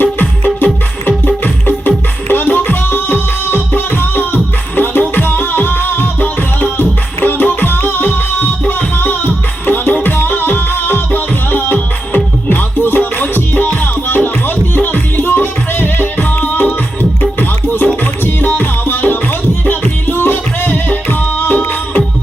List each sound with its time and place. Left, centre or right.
0.0 s music: left